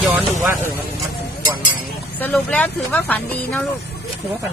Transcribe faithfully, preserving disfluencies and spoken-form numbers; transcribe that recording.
ย้อนดูว่าเออมันมันสมควรไหม สรุปแล้วถือว่าฝันดีเนาะลูก ถือว่าฝัน